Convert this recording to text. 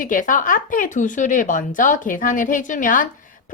식에서 앞에 두 수를 먼저 계산을 해주면.